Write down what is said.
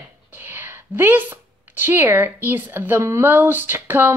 This chair is the most